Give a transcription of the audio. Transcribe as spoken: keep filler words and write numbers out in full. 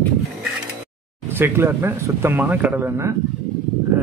செக்கில் ஆட்டின சுத்தமான கடலெண்ணெய்.